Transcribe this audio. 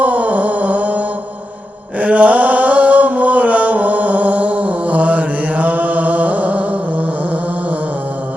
Ram Ram Hare Hare.